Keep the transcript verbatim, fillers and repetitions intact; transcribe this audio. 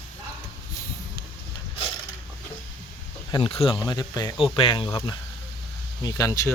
แผ่นเครื่องไม่ได้แปลงโอ้แปลงอยู่ครับนะ มีการเชื่อม